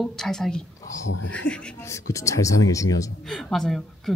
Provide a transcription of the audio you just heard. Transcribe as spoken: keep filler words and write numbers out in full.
잘 살기. 어, 그쵸, 잘 사는 게 중요하죠. 맞아요. 그.